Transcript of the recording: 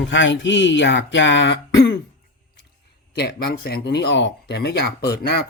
ใครที่อยากจะ แกะบังแสงตรงนี้ออก แต่ไม่อยากเปิดหน้า